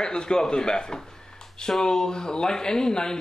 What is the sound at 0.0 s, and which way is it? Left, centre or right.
Speech, left.